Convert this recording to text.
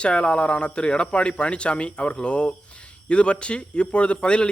செயலாளரான திரு எடப்பாடி பழனிசாமி அவர்களோ இது பற்றி இப்பொழுது பதிலளி.